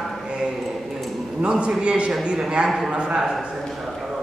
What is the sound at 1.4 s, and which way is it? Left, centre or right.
A woman's voice, right.